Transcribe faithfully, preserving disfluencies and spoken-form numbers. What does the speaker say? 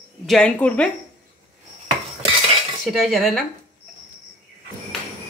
Join করবে, সেটাই জানালাম।